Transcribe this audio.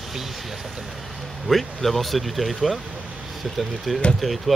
Ici à Saint-Omer. Oui, l'avancée du territoire. C'est un territoire.